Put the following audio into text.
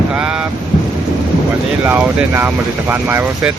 ครับ วันนี้เราได้นำผลิตภัณฑ์ไมโครเซต